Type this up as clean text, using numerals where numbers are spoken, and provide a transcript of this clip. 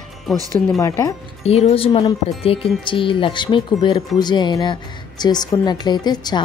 వస్తుందన్నమాట. ఈరోజు మనం ప్రత్యేకించి లక్ష్మీ కుబేర పూజ అయినా చేసుకున్నట్లయితే.